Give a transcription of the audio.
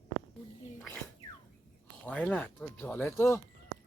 হয় না তো জলে তো।